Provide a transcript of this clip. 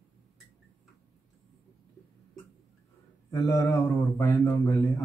எல்லாரும் அவர் ஒரு பயந்தவங்களி.